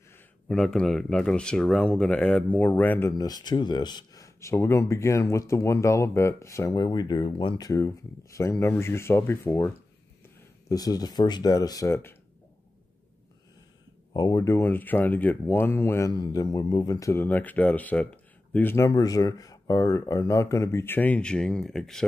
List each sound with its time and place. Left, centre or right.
0.5 s speech: centre
10.7 s speech: centre
14.1 s speech: centre